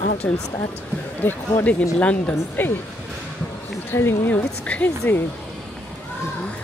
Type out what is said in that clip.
Out and start recording in London. Hey, I'm telling you, it's crazy.